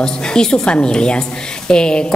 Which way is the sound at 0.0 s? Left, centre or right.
Centre.